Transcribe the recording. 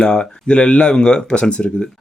இதில் எல்லாம் இவங்க ப்ரெசன்ஸ் இருக்குது.